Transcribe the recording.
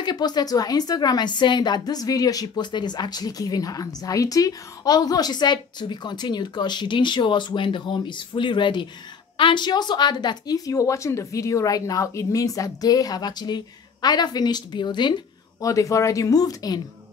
Becky posted to her Instagram and saying that this video she posted is actually giving her anxiety, although she said to be continued because she didn't show us when the home is fully ready. And she also added that if you are watching the video right now, it means that they have actually either finished building or they've already moved in.